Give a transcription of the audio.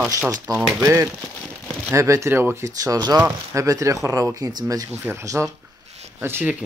Charge الطوموبيل، ها batterie هو كيتشارجا، ها batterie آخر هو كاين تما تيكون فيه الحجر. هادشي اللي كاين.